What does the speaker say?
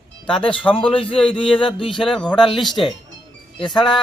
তাদের সম্বল হয়েছে এই 2002 সালের ভোটার লিস্টে। এছাড়া।